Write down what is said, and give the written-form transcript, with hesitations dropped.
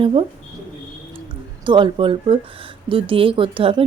নেব। তো অল্প অল্প দুধ দিয়েই করতে হবে।